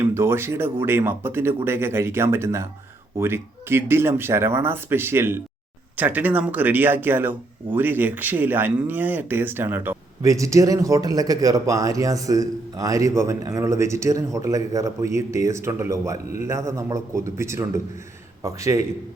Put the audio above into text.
ദോശയുടെ കൂടെയും അപ്പത്തിന്റെ കൂടെയൊക്കെ കഴിക്കാൻ പറ്റുന്ന ഒരു കിടിലം ശരവണ സ്പെഷ്യൽ ചട്ടണി നമുക്ക് റെഡിയാക്കിയാലോ? ഒരു രക്ഷയില്ല, അന്യായ ടേസ്റ്റാണ് കേട്ടോ. വെജിറ്റേറിയൻ ഹോട്ടലിലൊക്കെ കയറപ്പോൾ ആര്യാസ്, ആര്യഭവൻ അങ്ങനെയുള്ള വെജിറ്റേറിയൻ ഹോട്ടലിലൊക്കെ കയറപ്പോൾ ഈ ടേസ്റ്റ് ഉണ്ടല്ലോ, വല്ലാതെ നമ്മളെ കൊതിപ്പിച്ചിട്ടുണ്ട്. പക്ഷേ.